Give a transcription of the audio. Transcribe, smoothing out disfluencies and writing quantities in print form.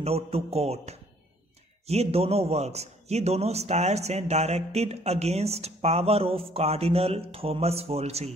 Not to Court. ये दोनों works, ये दोनों सटायर्स हैं directed against power of Cardinal Thomas Wolsey.